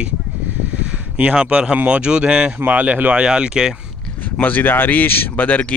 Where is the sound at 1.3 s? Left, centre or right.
Right.